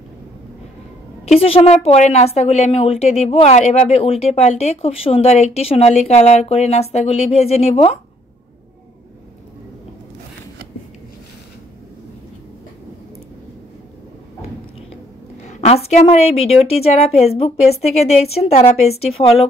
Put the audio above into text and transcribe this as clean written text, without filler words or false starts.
কিছু সময় পরে নাস্তাগুলি আমি উল্টে দিব, আর এভাবে উল্টে পাল্টে খুব সুন্দর একটি সোনালি কালার করে নাস্তাগুলি ভেজে নিব। আজকে আমার এই ভিডিওটি যারা ফেসবুক পেজ থেকে দেখছেন তারা পেজটি ফলো